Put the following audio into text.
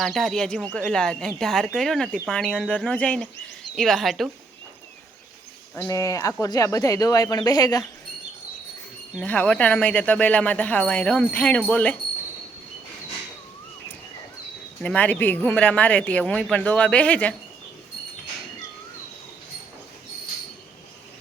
ઢારિયા જેવું ઓલા ઢાર કર્યો નથી, પાણી અંદર ન જાય ને એવા હાટું. અને આકોર જ્યાં બધાય દવાઈ પણ બેહેગા ને હા, વટાણામાં તો તબેલામાં તો હા અહીં રમ થાયણું બોલે ને મારી ભી ઘુમરા મારે તે હું પણ દોવા બેહે જા.